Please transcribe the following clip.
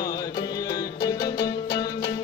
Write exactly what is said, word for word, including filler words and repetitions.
(no speech)